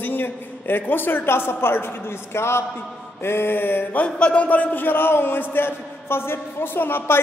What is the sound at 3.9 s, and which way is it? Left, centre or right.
A man's voice, left.